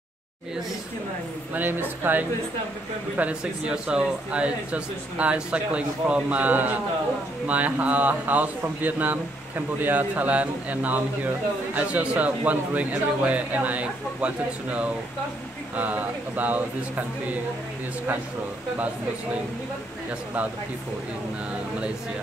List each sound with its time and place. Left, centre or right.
1.5 s a man's voice: right
3.2 s a man's voice: centre